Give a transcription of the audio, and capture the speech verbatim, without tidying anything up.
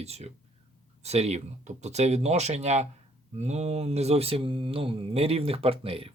Все рівно. Тобто це відношення, ну, не зовсім, ну, нерівних партнерів.